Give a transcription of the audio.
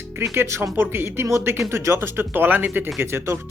Cricket সম্পর্কে ইতিমধ্যে কিন্তু যথেষ্ট তলানিতে ঠেকেছে। তো।